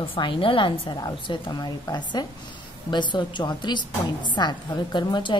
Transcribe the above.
તો final answer આવશે તમારી પાસે 234.7. હવે કર્મચારી.